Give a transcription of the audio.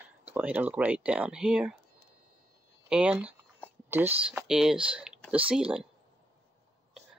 Go ahead and look right down here. And this is the seedling.